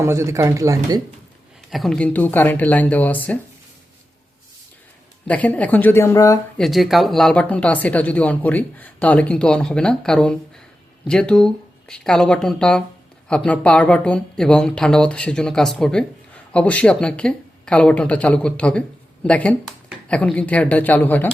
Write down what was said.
আমরা যদি কারেন্টের লাইন দিই, এখন কিন্তু কারেন্টের লাইন দেওয়া আছে। দেখেন, এখন যদি আমরা এর যে লাল বাটনটা আছে এটা যদি অন করি তাহলে কিন্তু অন হবে না, কারণ যেহেতু কালো বাটনটা আপনার পাওয়ার বাটন এবং ঠান্ডা বাতাসের জন্য কাজ করবে, অবশ্যই আপনাকে কালো বাটনটা চালু করতে হবে। দেখেন, এখন কিন্তু হেয়ার ড্রায়ার চালু হয় না।